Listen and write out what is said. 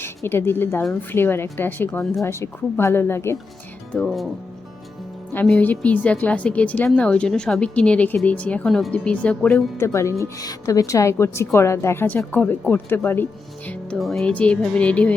এটা দিলে দারুণ ফ্লেভার একটা আসে, গন্ধ আসে, খুব ভালো লাগে। তো আমি ওই যে পিৎজা ক্লাসে গিয়েছিলাম না, ওই জন্য সবই কিনে রেখে দিয়েছি, এখন অবধি পিৎজা করে উঠতে পারিনি, তবে ট্রাই করছি করা, দেখা যাক কবে করতে পারি। তো এই যে এইভাবে রেডি হয়ে।